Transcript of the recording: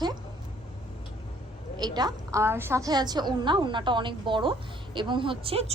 এটা আর সাথে আছে ওড়না, ওড়নাটা অনেক বড় এবং হচ্ছে।